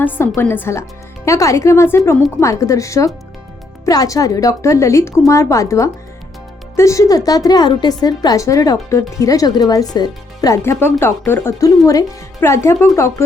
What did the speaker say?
संपन्न झाला. या कार्यक्रमाचे प्रमुख मार्गदर्शक प्राचार्य डॉक्टर ललित कुमार वाधवा, तर श्री दत्तात्रय आरोटे सर, प्राचार्य डॉक्टर धीरज अग्रवाल सर, प्राध्यापक डॉक्टर अतुल मोरे, प्राध्यापक डॉक्टर.